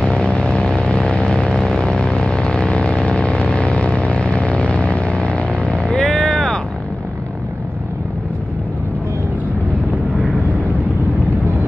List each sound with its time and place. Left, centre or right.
0.0 s vehicle: centre
6.0 s vehicle: centre